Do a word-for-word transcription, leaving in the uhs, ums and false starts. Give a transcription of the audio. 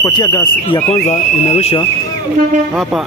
Kwa tear gas ya kwanza imerusha hapa.